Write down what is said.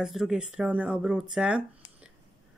Z drugiej strony obrócę.